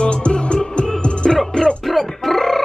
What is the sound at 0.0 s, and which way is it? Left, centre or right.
Music, left.